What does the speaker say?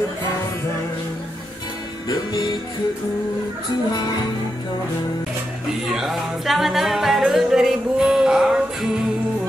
Demi keutuhan kau dan Selamat tahun baru 2000.